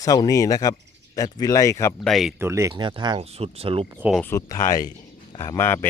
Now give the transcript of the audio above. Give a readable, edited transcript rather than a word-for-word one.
เช้านี้นะครับแอดวิไลครับได้ตัวเลขแนวทางสุดสรุปโค้งสุดท้าย มาแบบ